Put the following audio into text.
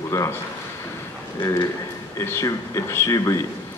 ございます。FCV。